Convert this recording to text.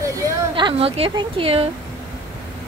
I'm okay, thank you.